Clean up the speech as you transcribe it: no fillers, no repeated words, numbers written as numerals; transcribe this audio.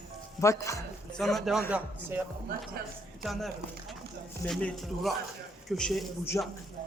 Bak. Sonra devam devam. Şey yap. Bir tane daha yapalım. Mehmet Durak. Köşe bucak.